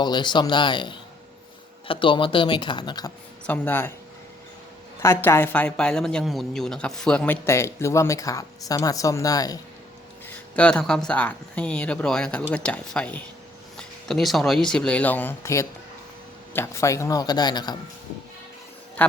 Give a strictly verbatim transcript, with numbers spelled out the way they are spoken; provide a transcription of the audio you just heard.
บอกเลยซ่อมได้ ถ้าตัวมอเตอร์ไม่ขาดนะครับ ซ่อมได้ ถ้าจ่ายไฟไปแล้วมันยังหมุนอยู่นะครับ เฟืองไม่แตกหรือว่าไม่ขาดสามารถซ่อมได้ ก็ทำความสะอาดให้เรียบร้อยนะครับ แล้วก็จ่ายไฟ ตัวนี้ สองร้อยยี่สิบ เลยลอง test จากไฟข้างนอกก็ได้นะครับ ถ้า